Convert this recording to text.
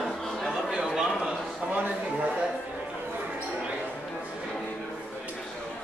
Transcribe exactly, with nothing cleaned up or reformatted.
I love you, Obama. Come on in here. You heard that?